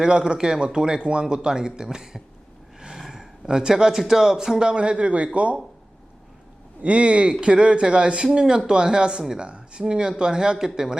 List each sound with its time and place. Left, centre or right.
0.0 s a man's voice: right
6.8 s a man's voice: right